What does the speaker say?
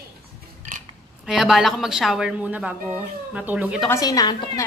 Kaya bala ko mag-shower muna bago matulog. Ito kasi inaantok na.